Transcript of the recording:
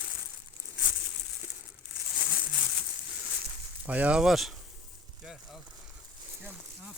Bayağı var. Gel al. Gel. Ne yap?